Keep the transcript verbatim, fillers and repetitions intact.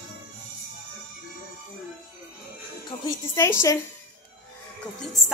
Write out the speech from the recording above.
Complete the station. Complete.